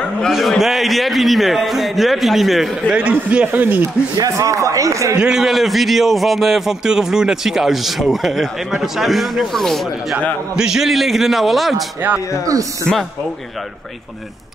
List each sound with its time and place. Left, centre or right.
0.3 s a man's voice: centre
2.9 s speech: centre
4.2 s speech: right
5.1 s a man's voice: centre
10.5 s a man's voice: centre